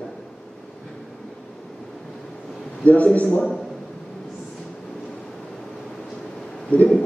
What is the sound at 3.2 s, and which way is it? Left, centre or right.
Speech, centre.